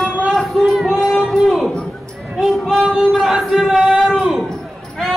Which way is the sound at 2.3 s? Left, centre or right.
Centre.